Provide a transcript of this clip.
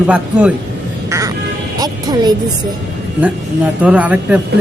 ভাত কই? এক থালে দিছে। না না, তোর আরেকটা।